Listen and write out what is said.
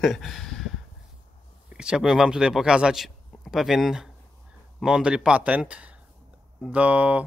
Chciałbym wam tutaj pokazać pewien mądry patent do